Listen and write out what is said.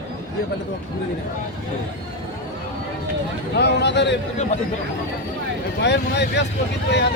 দিয়ে পারলে তোমাকে ঘুরে দিলে। হ্যাঁ, ওনাদের ভাইয়ের মনে হয় ব্যস্ত, কিন্তু এই।